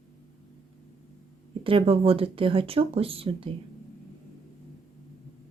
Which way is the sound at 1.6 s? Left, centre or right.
Right.